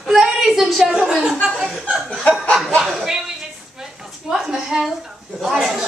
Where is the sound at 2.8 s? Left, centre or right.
Centre.